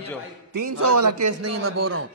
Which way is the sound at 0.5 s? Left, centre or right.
Right.